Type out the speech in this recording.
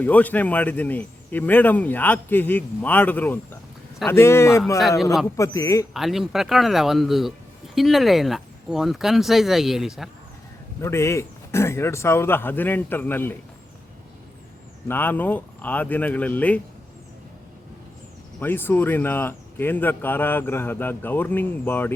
ಯೋಚನೆ ಮಾಡಿದ್ದೀನಿ, ಈ ಮೇಡಮ್ ಯಾಕೆ ಹೀಗೆ ಮಾಡಿದ್ರು ಅಂತ. ಅದೇ ರಘುಪತಿ. ನಿಮ್ಮ ಪ್ರಕರಣದ ಒಂದು ಹಿನ್ನೆಲೆಯನ್ನು ಒಂದು ಕನ್ಸೈಸ್ ಆಗಿ ಹೇಳಿ ಸರ್. ನೋಡಿ, 2018ರಲ್ಲಿ ನಾನು ಆ ದಿನಗಳಲ್ಲಿ ಮೈಸೂರಿನ ಕೇಂದ್ರ ಕಾರಾಗೃಹದ ಗವರ್ನಿಂಗ್ ಬಾಡಿ.